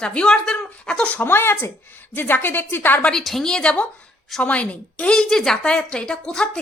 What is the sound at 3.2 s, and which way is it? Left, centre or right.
A woman's voice, centre.